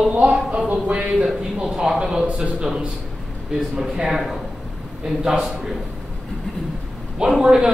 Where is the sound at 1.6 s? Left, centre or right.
Centre.